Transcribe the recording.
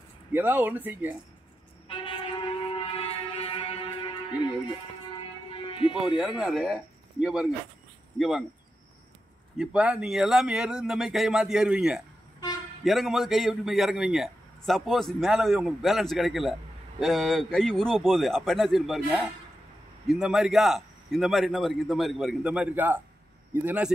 ஏதாவது ஒன்று செய்யுங்க. இருங்க இருங்க. இப்போ அவர் இறங்குனாரு, இங்கே பாருங்க, இங்கே வாங்க. இப்போ நீங்கள் எல்லாமே ஏறுது இந்த மாதிரி கையை மாற்றி ஏறுவீங்க. இறங்கும் போது கையை எப்படி இறங்குவீங்க? சப்போஸ் மேலே உங்களுக்கு பேலன்ஸ் கிடைக்கல, கை உருவ போகுது, அப்போ என்ன செய்யணும் பாருங்க. இந்த மாதிரி இருக்கா, இந்த மாதிரி என்ன பாருங்க, இந்த மாதிரி இருக்கு பாருங்க, இந்த மாதிரி இருக்கா, இது என்ன?